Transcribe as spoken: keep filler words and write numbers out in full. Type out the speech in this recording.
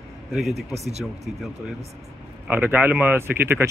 Reikia tik pasidžiaugti dėl to ir viskas. Ar galima sakyti, kad